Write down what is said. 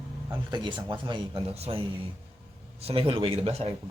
Ang tag-iya sang kwan sa may, ano, sa may hallway, di ba? Sa